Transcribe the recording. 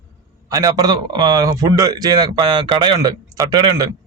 അതിന്റെ അപ്പുറത്ത് ഫുഡ് ചെയ്യുന്ന കടയുണ്ട്, തട്ടുകടയുണ്ട്.